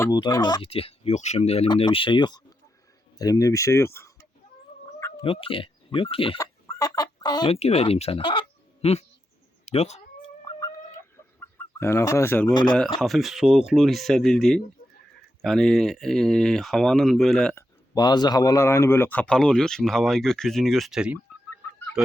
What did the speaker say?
Buğday var, git ye. Yok şimdi elimde bir şey yok. Elimde bir şey yok. Yok ki. Yok ki. Yok ki vereyim sana. Hı? Yok. Yani arkadaşlar böyle hafif soğukluğun hissedildiği, yani havanın böyle bazı havalar aynı böyle kapalı oluyor. Şimdi havayı gökyüzünü göstereyim.